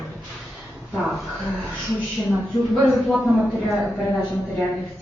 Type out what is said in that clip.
Так, що ще на цю безоплатна передача матеріальних.